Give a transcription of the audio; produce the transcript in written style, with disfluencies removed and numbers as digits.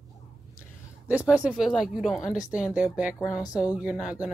This person feels like you don't understand their background, so you're not going